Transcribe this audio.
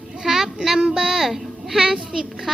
ครับ number 50ครับ